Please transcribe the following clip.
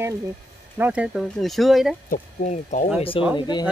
Thì nói theo từ người xưa ấy đấy. Tục cổ ngày xưa này kia.